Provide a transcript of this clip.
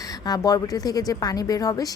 বরবটি থেকে যে পানি বের হবে।